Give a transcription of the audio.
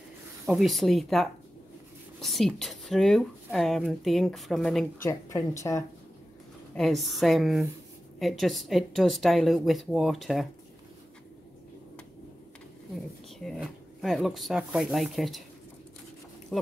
Obviously that seeped through. The ink from an inkjet printer is, it does dilute with water. Okay, it looks, I quite like it.